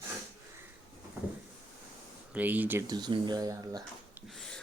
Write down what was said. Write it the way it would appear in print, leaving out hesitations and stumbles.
Böyle iyice düzgünce ayarla.